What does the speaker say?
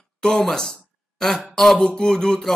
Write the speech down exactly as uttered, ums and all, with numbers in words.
توماس أه a beaucoup de.